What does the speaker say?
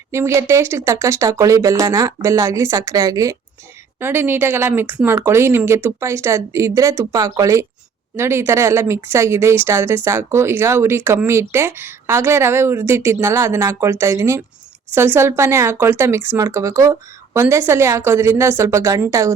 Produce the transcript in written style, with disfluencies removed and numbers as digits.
ನಿಮಗೆ ಟೇಸ್ಟಿಗೆ ತಕ್ಕಷ್ಟು ಹಾಕ್ಕೊಳ್ಳಿ ಬೆಲ್ಲನ, ಬೆಲ್ಲ ಆಗಲಿ ಸಕ್ಕರೆ ಆಗಲಿ. ನೋಡಿ, ನೀಟಾಗೆಲ್ಲ ಮಿಕ್ಸ್ ಮಾಡ್ಕೊಳ್ಳಿ. ನಿಮಗೆ ತುಪ್ಪ ಇಷ್ಟ ಇದ್ದರೆ ತುಪ್ಪ ಹಾಕ್ಕೊಳ್ಳಿ. ನೋಡಿ, ಈ ಥರ ಎಲ್ಲ ಮಿಕ್ಸ್ ಆಗಿದೆ. ಇಷ್ಟ ಆದರೆ ಸಾಕು. ಈಗ ಉರಿ ಕಮ್ಮಿ ಇಟ್ಟೆ. ಆಗಲೇ ರವೆ ಹುರಿದಿಟ್ಟಿದ್ನಲ್ಲ, ಅದನ್ನು ಹಾಕ್ಕೊಳ್ತಾ ಇದ್ದೀನಿ. ಸ್ವಲ್ಪ ಸ್ವಲ್ಪನೇ ಹಾಕ್ಕೊಳ್ತಾ ಮಿಕ್ಸ್ ಮಾಡ್ಕೋಬೇಕು. ಒಂದೇ ಸಲ ಹಾಕೋದ್ರಿಂದ ಸ್ವಲ್ಪ ಗಂಟಾಗುತ್ತೆ.